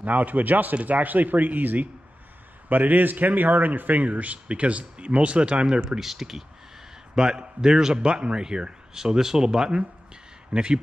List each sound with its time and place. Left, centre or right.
0.0 s a man's voice: right
5.9 s a man's voice: centre